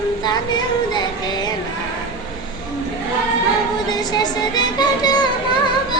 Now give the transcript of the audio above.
সন্তানেও দেখে না। মাবুদ শেষ দেখাটা মা।